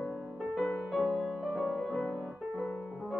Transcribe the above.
(no speech)